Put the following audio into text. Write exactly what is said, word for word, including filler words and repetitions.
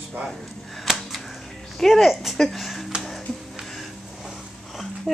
Spider. Get it.